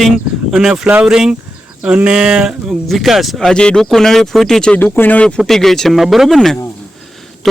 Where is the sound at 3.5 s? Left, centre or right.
Left.